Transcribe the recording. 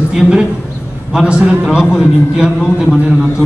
Septiembre van a hacer el trabajo de limpiarlo de manera natural.